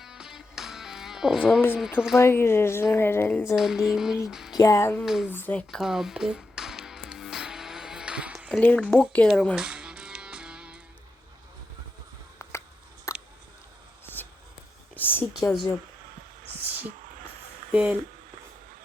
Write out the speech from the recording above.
O zaman biz bir tur daha girelim. Herhalde Ali Emir gelmeyecek abi. Ali Emir bok gelir ama. Sik yazacağım. Sik vel.